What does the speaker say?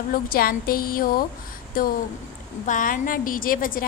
लोग जानते ही हो। तो बाहर ना डीजे बज रहा।